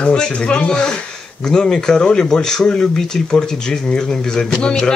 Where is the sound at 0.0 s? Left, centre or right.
Left.